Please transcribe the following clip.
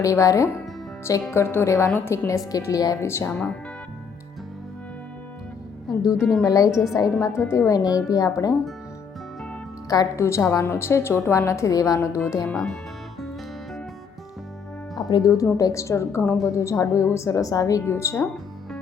થોડી વારે ચેક કરતું રહેવાનું, થિકનેસ કેટલી આવી છે આમાં. દૂધની મલાઈ જે સાઈડમાં થતી હોય ને એ બી આપણે કાઢતું જવાનું છે, ચોટવા નથી દેવાનું દૂધ એમાં. આપણે દૂધનું ટેક્સચર ઘણું બધું જાડું એવું સરસ આવી ગયું છે.